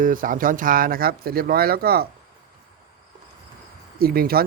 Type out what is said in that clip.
3ช้อนชานะครับ เสร็จเรียบร้อยแล้วก็ อีก1ช้อน